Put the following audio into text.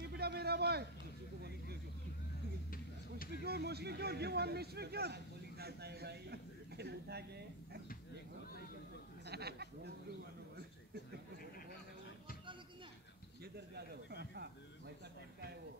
Keep it up, Mera boy. Mushfiqur, Mushfiqur, give one Mushfiqur. Bowling डालता है भाई, उठा के। केदार जाधव वैसा टाइप का है वो।